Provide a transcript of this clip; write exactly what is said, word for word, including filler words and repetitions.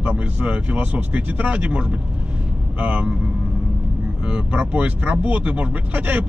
Там из философской тетради, может быть, про поиск работы, может быть, хотя и